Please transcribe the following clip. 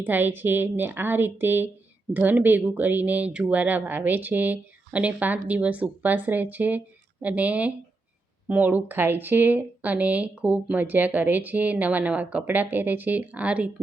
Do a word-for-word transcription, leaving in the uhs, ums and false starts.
થાય છે ને આ રીતે ધન ભેગું કરીને જુવારા વાવે છે અને પાંચ દિવસ ઉપવાસ રહે છે અને મોળું ખાય છે અને ખૂબ મજા કરે છે, નવા નવા કપડાં પહેરે છે. આ રીત.